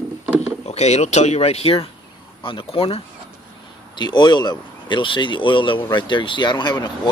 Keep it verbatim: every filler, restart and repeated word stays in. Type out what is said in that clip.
Okay, it'll tell you right here on the corner the oil level. It'll say the oil level right there. You see, I don't have enough oil.